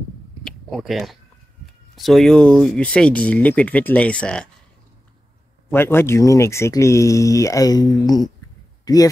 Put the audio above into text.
Okay. So you said liquid fertilizer. What do you mean exactly? Do you have